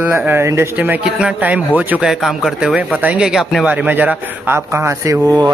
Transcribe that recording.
Industry में कितना time हो चुका है काम करते हुए, बताएंगे क्या अपने बारे में जरा, आप कहाँ से हो?